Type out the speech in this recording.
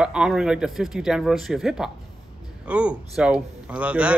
Honoring like the 50th anniversary of hip hop. Ooh. So I love that.